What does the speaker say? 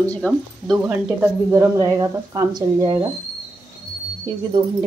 कम से कम 2 घंटे तक भी गर्म रहेगा तो काम चल जाएगा, क्योंकि 2 घंटे।